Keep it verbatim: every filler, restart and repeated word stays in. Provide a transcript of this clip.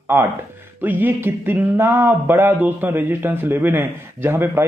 आठ। तो ये कितना बड़ा दोस्तों रेजिस्टेंस लेवल है जहां पे प्राइस।